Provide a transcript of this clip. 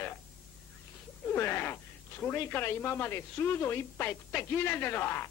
それから今まで数丼一杯食ったきりなんだぞ。